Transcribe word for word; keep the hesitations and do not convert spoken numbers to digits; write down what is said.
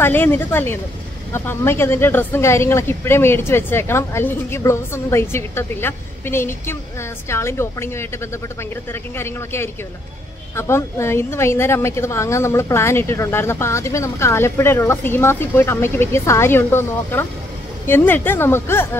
തലേന്നിന്റെ തലേന്ന്. അപ്പൊ അമ്മയ്ക്ക് അതിന്റെ ഡ്രസ്സും കാര്യങ്ങളൊക്കെ ഇപ്പോഴേ മേടിച്ച് വെച്ചേക്കണം, അല്ലെങ്കിൽ ബ്ലൗസ് ഒന്നും തയ്ച്ച് കിട്ടത്തില്ല. പിന്നെ എനിക്കും സ്റ്റാളിന്റെ ഓപ്പണിങ്ങുമായിട്ട് ബന്ധപ്പെട്ട് ഭയങ്കര തിരക്കും കാര്യങ്ങളൊക്കെ ആയിരിക്കുമല്ലോ. അപ്പം ഇന്ന് വൈകുന്നേരം അമ്മയ്ക്കത് വാങ്ങാൻ നമ്മൾ പ്ലാൻ ഇട്ടിട്ടുണ്ടായിരുന്നു. അപ്പൊ ആദ്യമേ നമുക്ക് ആലപ്പുഴയിലുള്ള സീമാസിൽ പോയിട്ട് അമ്മയ്ക്ക് പറ്റിയ സാരി ഉണ്ടോ എന്ന് നോക്കണം. എന്നിട്ട് നമുക്ക്